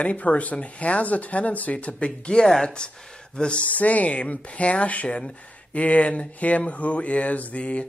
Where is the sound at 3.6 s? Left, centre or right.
Left.